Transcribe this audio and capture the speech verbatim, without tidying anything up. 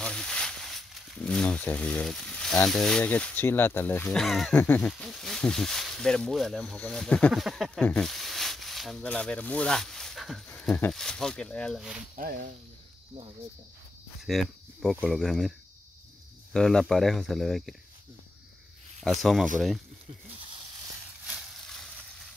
No sé, yo antes veía que chilata le decían. Bermuda le vamos a poner. Anda la bermuda. Porque le da la bermuda. Ah, ya, no se ve. Sí, es poco lo que se mira. Solo la pareja se le ve que asoma por ahí.